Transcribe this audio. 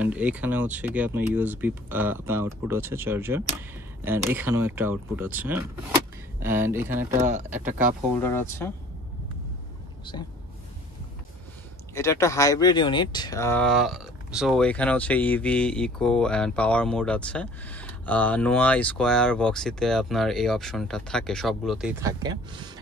And এইখানে হচ্ছে গিয়ে আপনার ইউএসবি আপনার আউটপুট আছে, চার্জার, অ্যান্ড এখানেও একটা আউটপুট আছে। অ্যান্ড এখানে একটা একটা কাপ হোল্ডার আছে। এটা একটা hybrid unit. So এখানে হচ্ছে EV, eco and power mode আছে। নোয়া, স্কোয়ার, ভক্সিতে আপনার এই অপশনটা থাকে, সবগুলোতেই থাকে।